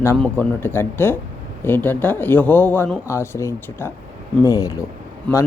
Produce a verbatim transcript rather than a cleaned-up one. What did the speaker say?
నమ్ముకొనుట కంటే ఏంటంటే యెహోవాను ఆశ్రయించుట మేలు. మన.